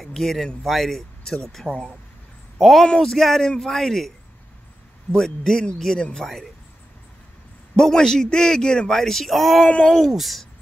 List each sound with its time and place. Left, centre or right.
0.0 s speech: centre
1.6 s speech: centre
2.6 s a woman's voice: centre
5.1 s a woman's voice: centre
7.7 s speech: centre
9.7 s speech: left
10.1 s a woman's voice: centre